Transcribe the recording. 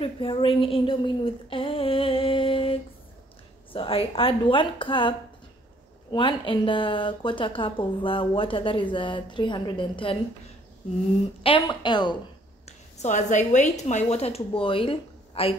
Preparing Indomie with eggs. So I add 1 cup, 1 1/4 cup of water, that is 310 ml. So as I wait my water to boil, I